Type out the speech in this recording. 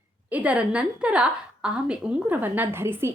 ಇದರ ನಂತರ ಆಮೆ ಉಂಗುರವನ್ನು ಧರಿಸಿ.